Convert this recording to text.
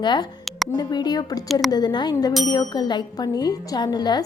இந்த வீடியோ பிடிச்சிருந்ததுன்னா இந்த வீடியோவுக்கு லைக் பண்ணி சேனலை